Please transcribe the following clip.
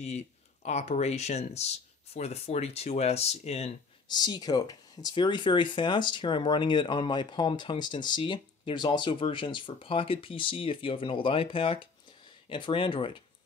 The operations for the 42S in C code. It's very, very fast. Here I'm running it on my Palm Tungsten C. There's also versions for Pocket PC if you have an old iPAQ, and for Android.